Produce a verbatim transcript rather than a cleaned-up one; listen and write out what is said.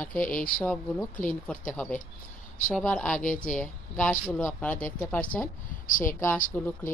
এই সবগুলো ক্লিন করতে হবে। সবার আগে যে ঘাসগুলো আপনারা দেখতে পাচ্ছেন, সেই ঘাসগুলো ক্লিন।